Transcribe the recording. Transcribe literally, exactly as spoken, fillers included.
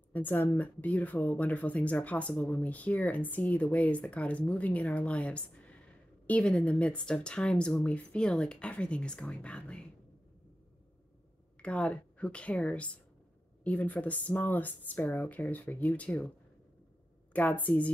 And some beautiful, wonderful things are possible when we hear and see the ways that God is moving in our lives, even in the midst of times when we feel like everything is going badly. God, who cares, even for the smallest sparrow, cares for you too. God sees